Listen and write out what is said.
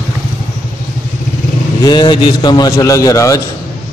ये है जिसका माशाल्लाह गैराज।